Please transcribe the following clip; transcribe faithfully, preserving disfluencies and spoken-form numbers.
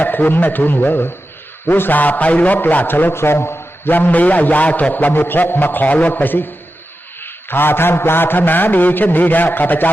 คุณแม่ทุนหัวเอ๋ย อุตส่าห์ไปรถราชรถทรงยังมีอายาจกวันนี้พกมาขอรถไปสิ ถ้าท่านปรารถนาดีเช่นนี้แล้วข้าพเจ้า